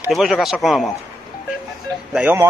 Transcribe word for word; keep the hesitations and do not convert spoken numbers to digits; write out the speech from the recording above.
Eu vou jogar só com uma mão. Daí eu mostro.